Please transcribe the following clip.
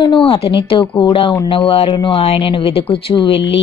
అతనితో కూడా ఉన్నవారును ఆయనను వెదుకుచూ వెళ్ళి.